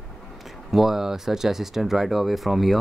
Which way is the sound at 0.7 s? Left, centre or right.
Centre.